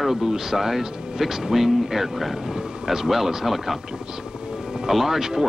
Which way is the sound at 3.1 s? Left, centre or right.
Centre.